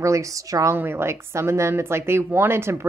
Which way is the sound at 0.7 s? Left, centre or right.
Right.